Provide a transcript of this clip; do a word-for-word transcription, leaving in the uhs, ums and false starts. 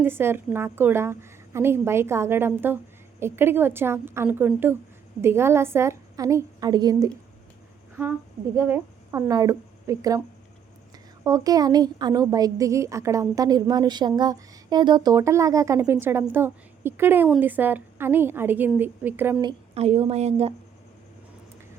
Sir నాకు కూడా అని బైక్ ఆగడంతో ఎక్కడికి వచ్చాం అనుకుంటూ దిగాలా సార్ అని అడిగింది. హా దిగవే అన్నాడు విక్రమ్. ఓకే అని అను బైక్ దిగి అక్కడ అంతా నిర్మానుష్యంగా ఏదో తోటలాగా కనిపించడంతో ఇక్కడే ఉంది సార్ అని అడిగింది విక్రమ్ని అయోమయంగా.